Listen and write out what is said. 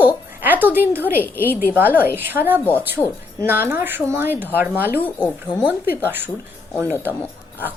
এতদিন ধরে এই দেবালয়ে সারা বছর নানা সময় ধর্মালু ও ভ্রমণ পিপাসুর অন্যতম।